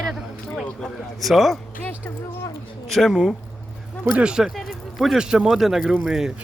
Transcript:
To popsułeś, chłopie. Co? Miałeś to wyłączyć. Czemu? No bo Pójdź jeszcze młode nagrōmy.